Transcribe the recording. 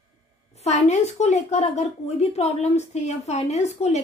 Finance को लेकर अगर कोई भी प्रॉब्लम्स थे या फाइनेंस को लेकर।